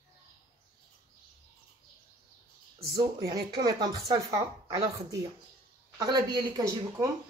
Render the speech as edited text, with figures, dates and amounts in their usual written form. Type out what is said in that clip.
يعني الطلميطه مختلفة على الخديه. أغلبية اللي كنجيب لكم.